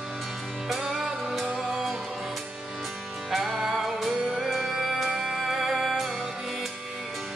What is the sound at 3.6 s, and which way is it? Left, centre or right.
Music, centre.